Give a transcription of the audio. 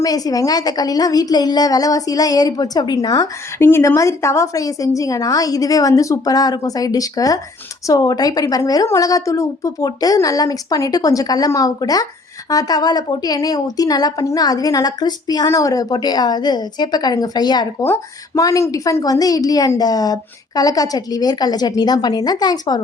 Easy. வெங்காய தக்காளிலாம் வீட்டில் இல்லை, விலைவாசிலாம் ஏறி போச்சு அப்படின்னா நீங்கள் இந்த மாதிரி தவா ஃப்ரையை செஞ்சீங்கன்னா இதுவே வந்து சூப்பராக இருக்கும் சைட் டிஷ்க்கு. ஸோ ட்ரை பண்ணி பாருங்கள். வெறும் மிளகாத்தூள் உப்பு போட்டு நல்லா மிக்ஸ் பண்ணிவிட்டு கொஞ்சம் கடல மாவு கூட தவாவில் போட்டு எண்ணெயை ஊற்றி நல்லா பண்ணிங்கன்னா அதுவே நல்லா கிறிஸ்பியான ஒரு அது சேப்பக்கிழங்கு ஃப்ரையாக இருக்கும். மார்னிங் டிஃபனுக்கு வந்து இட்லி அண்ட் கலக்காய் சட்னி, வேர்க்கடலை சட்னி தான் பண்ணியிருந்தேன். Thanks for.